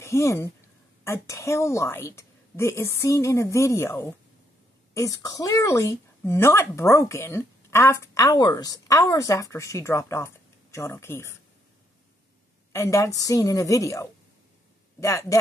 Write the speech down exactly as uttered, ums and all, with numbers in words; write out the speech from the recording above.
Pin a tail light that is seen in a video is clearly not broken after hours, hours after she dropped off John O'Keefe. And that's seen in a video. That, that.